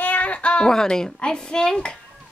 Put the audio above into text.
And What, honey? I think.